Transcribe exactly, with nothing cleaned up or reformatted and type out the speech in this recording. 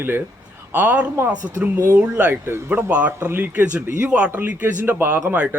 ആറ് മാസത്തിന് മുകളിലായിട്ട് ഇവിടെ വാട്ടർ ലീക്കേജ് ഉണ്ട്. ഈ വാട്ടർ ലീക്കേജിന്റെ ഭാഗമായിട്ട്.